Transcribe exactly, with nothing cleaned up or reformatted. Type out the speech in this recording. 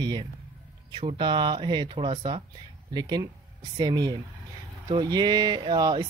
है, छोटा है थोड़ा सा, लेकिन सेम ही है। तो ये इस।